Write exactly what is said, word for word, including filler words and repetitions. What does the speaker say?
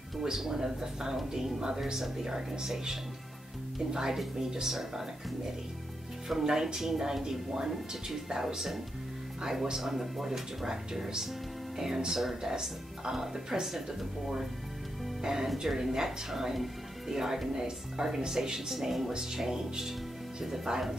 Who was one of the founding mothers of the organization, invited me to serve on a committee. From nineteen ninety-one to two thousand, I was on the board of directors and served as uh, the president of the board. And during that time, the organiz- organization's name was changed to the Violence